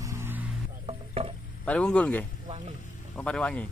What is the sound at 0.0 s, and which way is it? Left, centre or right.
Music, centre.